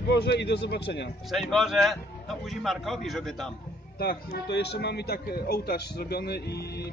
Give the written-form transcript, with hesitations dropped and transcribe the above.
Boże i do zobaczenia. Szczęść Boże, no później Markowi, żeby tam. Tak, to jeszcze mam i tak ołtarz zrobiony i.